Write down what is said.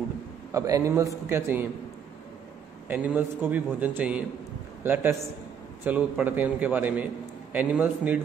अब एनिमल्स को क्या चाहिए? एनिमल्स को भी भोजन चाहिए। Let us, चलो पढ़ते हैं उनके बारे में। Animals need.